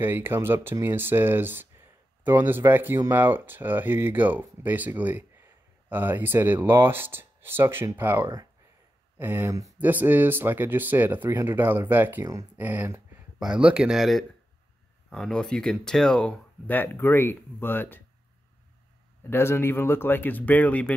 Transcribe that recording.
Okay, he comes up to me and says, throwing this vacuum out, here you go, basically. He said it lost suction power. And this is, like I just said, a $300 vacuum. And by looking at it, I don't know if you can tell that great, but it doesn't even look like it's barely been